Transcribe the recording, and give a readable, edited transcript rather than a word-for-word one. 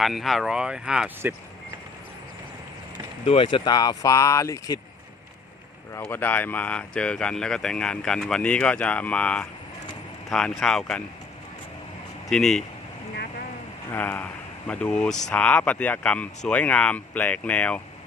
2550 ด้วยชะตาฟ้าลิขิต เราก็ได้มาเจอกันแล้วก็แต่งงานกัน วันนี้ก็จะมาทานข้าวกันที่นี่ มาดูสถาปัตยกรรมสวยงามแปลกแนว